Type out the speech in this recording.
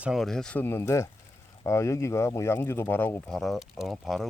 예상을 했었는데, 여기가 뭐 양지도 바라고.